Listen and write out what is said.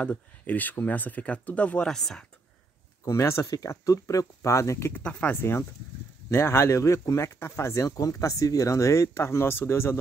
Eles começam a ficar tudo alvoroçado. Começa a ficar tudo preocupado, né? O que que tá fazendo? Né? Aleluia, como é que tá fazendo? Como que tá se virando? Eita, nosso Deus é